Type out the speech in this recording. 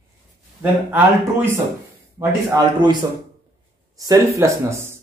Then altruism. What is altruism? Selflessness.